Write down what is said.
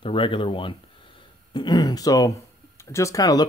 the regular one. So just kind of look.